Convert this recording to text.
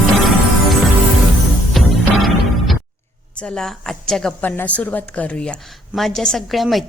चला, आजच्या गप्पांना सुरुवात करूया. माझ्या सगळ्या.